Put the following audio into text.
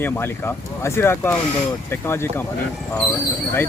ಮಾಲೀಕ. ಹಸಿರಾಕ್ವಾ ಒಂದು technology company. ರೈತ.